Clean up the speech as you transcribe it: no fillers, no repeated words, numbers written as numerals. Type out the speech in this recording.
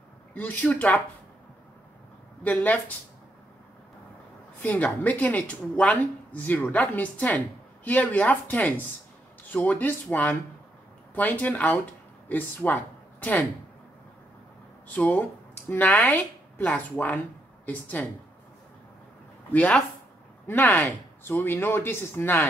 You shoot up the left finger, making it 1, 0. That means 10. Here we have tens. So this one pointing out is what? 10. So 9 plus 1 is 10. We have 9. So we know this is 9.